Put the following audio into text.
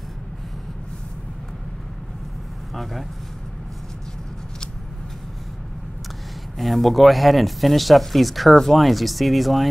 Okay. And we'll go ahead and finish up these curved lines. You see these lines?